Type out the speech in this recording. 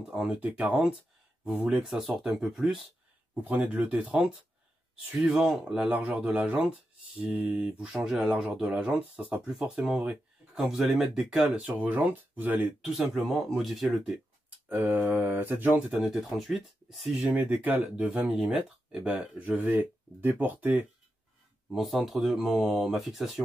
En ET40, vous voulez que ça sorte un peu plus, vous prenez de l'ET30. Suivant la largeur de la jante, si vous changez la largeur de la jante, ça sera plus forcément vrai. Quand vous allez mettre des cales sur vos jantes, vous allez tout simplement modifier le T. Cette jante est un ET38. Si j'ai mis des cales de 20 mm, eh ben, je vais déporter mon centre de ma fixation.